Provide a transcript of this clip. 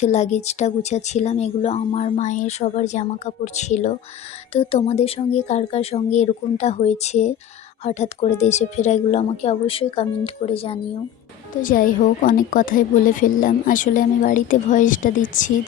লাগেজটা গুছাচ্ছিলাম, এগুলো আমার মায়ের সবার জামা কাপড় ছিল। তো তোমাদের সঙ্গে কার কার সঙ্গে এরকমটা হয়েছে হঠাৎ করে দেশে ফেরা, এগুলো আমাকে অবশ্যই কমেন্ট করে জানিও। তো যাই হোক, অনেক কথাই বলে ফেললাম। আসলে আমি বাড়িতে ভয়েসটা দিচ্ছি।